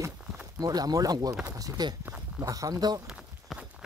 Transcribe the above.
Mola, mola un huevo. Así que bajando.